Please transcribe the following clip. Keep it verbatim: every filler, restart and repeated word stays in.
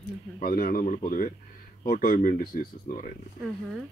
അപ്പോൾ അതിനാണ് നമ്മൾ പൊതുവെ auto immune diseases എന്ന് പറയുന്നത്.